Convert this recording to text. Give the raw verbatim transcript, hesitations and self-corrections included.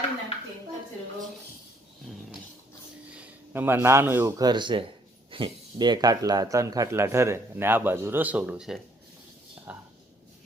નાખીએ કચરો. એમાં નાનું એવું ઘર છે, બે ખાટલા ત્રણ ખાટલા ઠરે અને આ બાજુ રસોડું છે. હા.